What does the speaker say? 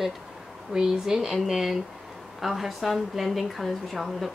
We're using, and then I'll have some blending colors which I'll look